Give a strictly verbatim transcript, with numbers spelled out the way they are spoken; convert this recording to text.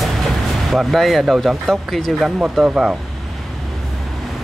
Và đây là đầu giảm tốc khi chưa gắn motor vào.